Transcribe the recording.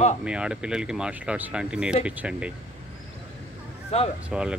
మీ ఆడపిల్లలకి martial arts లాంటివి నేర్పించండి. సో వాళ్ళ.